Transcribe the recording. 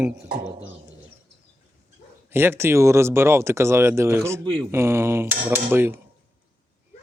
Тут вода, блядь. Як ти його розбирав, ти казав, я дивився. Так робив. Робив.